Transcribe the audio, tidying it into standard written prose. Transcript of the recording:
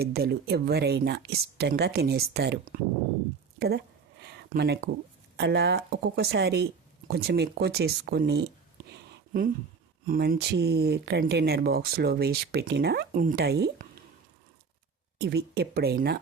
పెద్దలు ఎవరైనా ఇష్టంగా తినేస్తారు కదా. మనకు అలా ఒక్కొక్కసారి కొంచెం ఎక్కువ చేసుకొని మంచి కంటైనర్ బాక్స్లో వేసి పెట్టినా ఉంటాయి. ఇవి ఎప్పుడైనా.